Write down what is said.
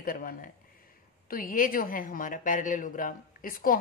करवाना है। तो ये जो है हमारा पैरेललोग्राम, इसको